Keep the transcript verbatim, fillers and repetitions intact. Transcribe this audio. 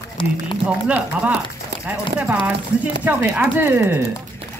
与民同乐，好不好？来，我们再把时间交给阿志。